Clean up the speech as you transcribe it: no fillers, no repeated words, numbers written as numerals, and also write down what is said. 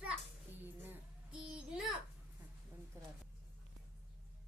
3. 3. हां, बंद करा.